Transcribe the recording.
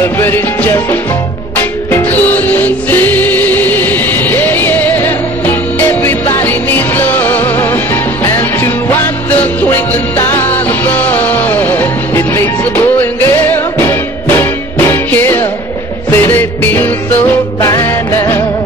But it just couldn't see. Yeah, yeah. Everybody needs love, and to watch the twinkling stars above, it makes a boy and girl, yeah, say they feel so fine now.